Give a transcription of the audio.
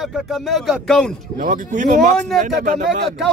Kakamega County. Na wakikuiba Muone Kakamega.